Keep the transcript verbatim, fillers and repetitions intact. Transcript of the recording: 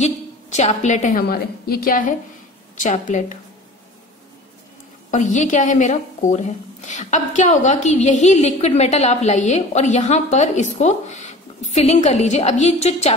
ये चैपलेट है हमारे, ये क्या है, चैपलेट, और ये क्या है, मेरा कोर है। अब क्या होगा कि यही लिक्विड मेटल आप लाइए और यहां पर इसको फिलिंग कर लीजिए। अब ये जो।